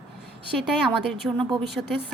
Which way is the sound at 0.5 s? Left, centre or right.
Centre.